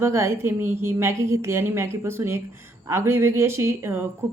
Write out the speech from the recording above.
बघा, इथे मी ही मॅगी घेतली आणि मॅगीपासून एक आगळी वेगळी अशी खूप.